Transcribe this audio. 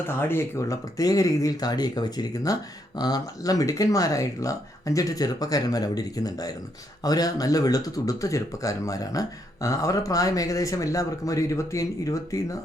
താടിയൊക്കെയുള്ള, പ്രത്യേക രീതിയിൽ താടിയൊക്കെ വെച്ചിരിക്കുന്ന നല്ല മിടുക്കന്മാരായിട്ടുള്ള 5-8 ചെറുപ്പക്കാരന്മാർ അവിടെ ഇരിക്കുന്നുണ്ടായിരുന്നു. അവർ നല്ല വെളുത്ത് തുടുത്ത ചെറുപ്പക്കാരന്മാരാണ്. അവരുടെ പ്രായം ഏകദേശം എല്ലാവർക്കും ഒരു 20.